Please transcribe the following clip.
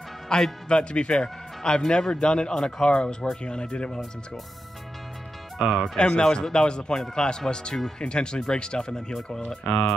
But to be fair, I've never done it on a car I was working on. I did it while I was in school. Oh, okay. And so that was the point of the class, was to intentionally break stuff and then helicoil it.